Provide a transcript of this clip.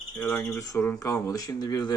Herhangi bir sorun kalmadı. Şimdi bir de